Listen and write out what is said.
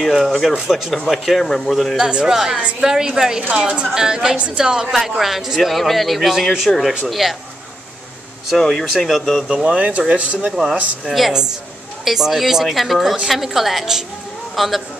I've got a reflection of my camera more than anything else. That's right. It's very, very hard. Against a dark background is what you really want. I'm using your shirt, actually. Yeah. So you were saying that the lines are etched in the glass. And yes. It's use a chemical etch on the.